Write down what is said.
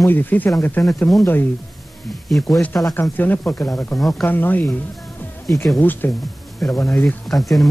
Muy difícil, aunque esté en este mundo, y cuesta las canciones porque las reconozcan, ¿no? Y que gusten. Pero bueno, hay canciones.